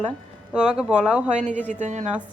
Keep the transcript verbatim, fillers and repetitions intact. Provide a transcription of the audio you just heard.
তো বাবাকে বলাও হয়নি যে চিত্তরঞ্জন আসছে।